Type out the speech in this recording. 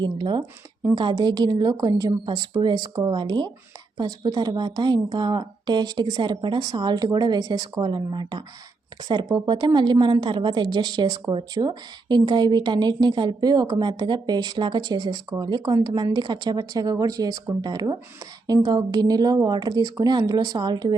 గిన్నెలో. ఇంకా అదే గిన్నెలో కొంచెం పసుపు వేసుకోవాలి. పసుపు తర్వాత ఇంకా టేస్ట్కి సరిపడా సాల్ట్ కూడా వేసేసుకోవాలన్నమాట. సరిపోకపోతే మళ్ళీ మనం తర్వాత అడ్జస్ట్ చేసుకోవచ్చు. ఇంకా వీటన్నిటిని కలిపి ఒక మెత్తగా పేస్ట్ లాగా చేసేసుకోవాలి. కొంతమంది కచ్చపచ్చగా కూడా చేసుకుంటారు. ఇంకా ఒక గిన్నెలో వాటర్ తీసుకుని అందులో సాల్ట్.